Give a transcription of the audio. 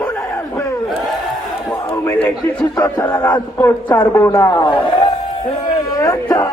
আসবে। আওয়ামী লীগ নিষিদ্ধ ছাড়া রাজপথ ছাড়বো না।